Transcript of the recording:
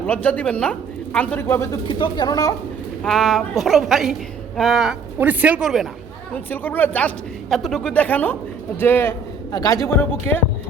লজ্জা দিবেন না, আন্তরিকভাবে দুঃখিত। কেননা বড় ভাই উনি সেল করবে না, উনি সেল করবে না। জাস্ট এতটুকু দেখানো যে গাজীপুরের বুকে।